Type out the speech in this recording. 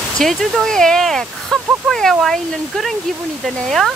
제주도에 큰 폭포에 와 있는 그런 기분이 드네요.